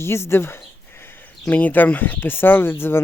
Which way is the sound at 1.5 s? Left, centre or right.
Left.